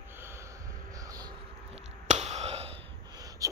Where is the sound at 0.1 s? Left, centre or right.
Centre.